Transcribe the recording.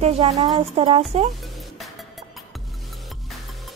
जाना है इस तरह से।